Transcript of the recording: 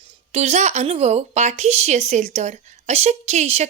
तुझा अनुभव पाठीशी असेल तर अशक्यही शक्य.